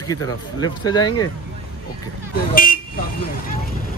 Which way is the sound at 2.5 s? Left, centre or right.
Left.